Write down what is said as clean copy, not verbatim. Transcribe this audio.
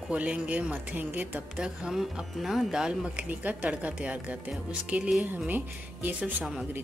खोलेंगे मथेंगे तब तक हम अपना दाल मखनी का तड़का तैयार करते हैं। उसके लिए हमें ये सब सामग्री।